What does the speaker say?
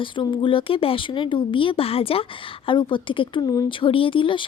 মাশরুমগুলোকে বেসনে ডুবিয়ে ভাজা, আর উপর থেকে একটু নুন ছড়িয়ে দিল।